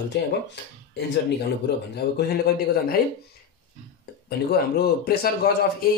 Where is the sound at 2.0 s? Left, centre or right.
Left.